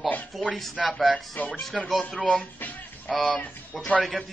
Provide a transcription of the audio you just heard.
About 40 snapbacks, so we're just gonna go through them. We'll try to get these.